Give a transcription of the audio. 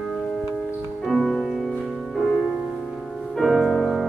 (no speech)